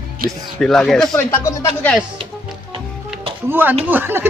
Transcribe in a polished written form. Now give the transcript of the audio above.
Bismillah, guys. Guys, paling takut nih tangga, guys. Tungguan, tungguan.